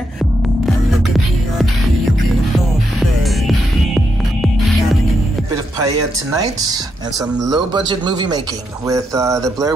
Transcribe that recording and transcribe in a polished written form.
Bit of paella tonight and some low-budget movie making with the Blair